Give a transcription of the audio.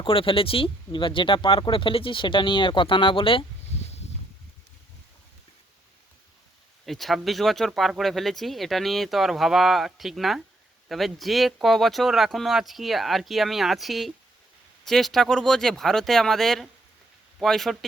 করে ফেলেছি। এবার যেটা পার করে ফেলেছি সেটা নিয়ে আর কথা না বলে, এই 26 বছর পার করে ফেলেছি, এটা নিয়ে তো আর ভাবা ঠিক না। তবে যে ক বছর এখনও আজকে আর কি আমি আছি, চেষ্টা করব যে ভারতে আমাদের 65।